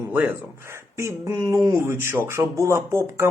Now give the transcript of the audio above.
Лезом. Під нуличок, щоб була попка.